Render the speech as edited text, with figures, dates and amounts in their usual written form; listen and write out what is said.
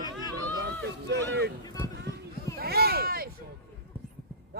Bramkę strzelić!